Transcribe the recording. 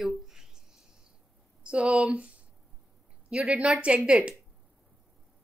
You. So you did not check it.